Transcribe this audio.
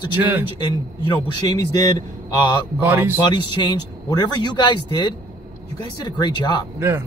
To change, and you know, Buscemi's did, Buddy's changed. Whatever you guys did a great job. Yeah.